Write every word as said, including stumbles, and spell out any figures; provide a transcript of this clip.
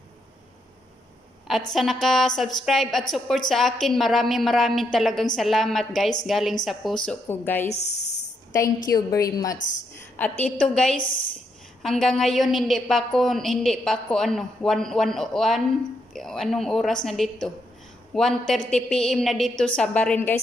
At sa naka-subscribe at support sa akin, marami marami talagang salamat guys. Galing sa puso ko guys. Thank you very much. At ito guys, hanggang ngayon hindi pa ako, hindi pa ako ano, one, one, one, anong oras na dito? one thirty p m na dito sa Bahrain guys.